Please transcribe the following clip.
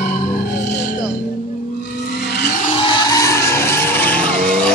Two, three, go.